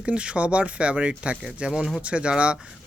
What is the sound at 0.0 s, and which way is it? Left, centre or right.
Speech, right.